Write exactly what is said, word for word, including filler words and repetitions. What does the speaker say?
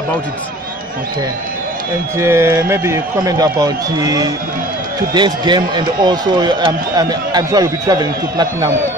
About it. Okay. And uh, maybe comment about uh, today's game, and also I'm, I'm, I'm sure you'll be traveling to Platinum.